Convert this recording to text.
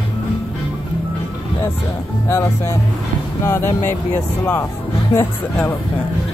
That's an elephant. No, that may be a sloth. That's an elephant.